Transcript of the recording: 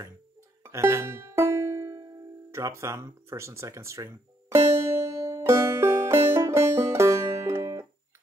And then drop thumb, first and second string.